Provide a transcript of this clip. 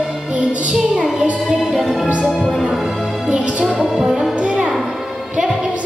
Niech dzisiaj na mieście krew i łzy płyną, niech się upoją tyrany. Krew i łzy.